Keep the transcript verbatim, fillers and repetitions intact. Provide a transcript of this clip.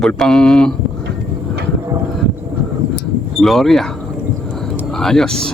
Pang Gloria. Ayos.